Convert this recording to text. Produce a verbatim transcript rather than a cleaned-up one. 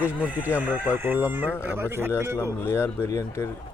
মুরগিটি আমরা ক্রয় করলাম না, আমরা চলে আসলাম লেয়ার ভেরিয়েন্টের।